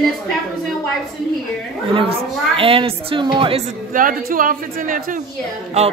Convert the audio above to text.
There's Pampers and wipes in here. And it's two more. Is it the other two outfits in there too? Yeah.